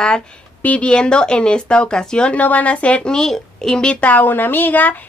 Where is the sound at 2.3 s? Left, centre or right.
Left.